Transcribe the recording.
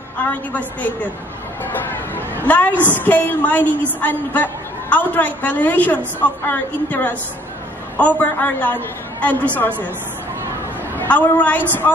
Are devastated. Large-scale mining is an outright violations of our interests over our land and resources. Our rights.